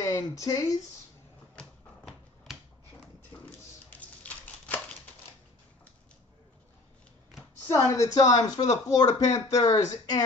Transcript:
Toews. Sign of the times for the Florida Panthers,